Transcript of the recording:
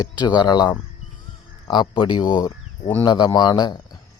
பெற்று வரலாம். அப்படி ஓர் உன்னதமான.